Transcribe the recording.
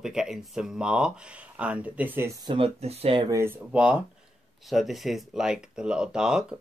Be getting some more, and this is some of the series 1. So this is like the little dog.